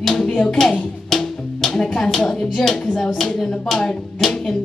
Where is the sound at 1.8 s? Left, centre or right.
Left.